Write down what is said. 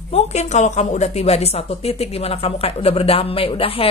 Mungkin kalau kamu udah tiba di satu titik di mana kamu kayak udah berdamai, udah.